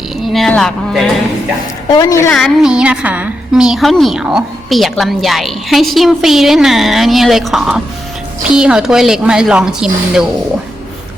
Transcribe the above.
น่ารักมาก ใจดีจัง แล้ววันนี้ร้านนี้นะคะ มีข้าวเหนียวเปียกลำไยให้ชิมฟรีด้วยนะเนี่ยเลยขอ พี่เขาถ้วยเล็กมาลองชิมดู